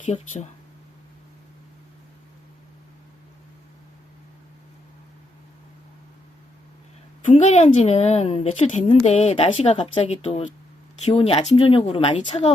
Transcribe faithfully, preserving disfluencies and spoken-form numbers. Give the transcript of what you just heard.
귀엽죠? 분갈이 한 지는 며칠 됐는데 날씨가 갑자기 또 기온이 아침 저녁으로 많이 차가워.